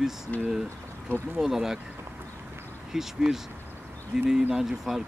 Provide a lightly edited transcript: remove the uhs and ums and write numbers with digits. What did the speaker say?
Biz toplum olarak hiçbir dini inancı farkı.